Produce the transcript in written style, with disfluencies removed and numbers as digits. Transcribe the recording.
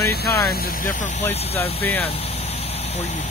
Many times in different places I've been where you